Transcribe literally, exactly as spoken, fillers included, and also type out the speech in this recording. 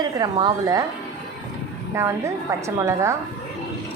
இருக்கிற மாவில் நான் வந்து பச்சை மிளகா.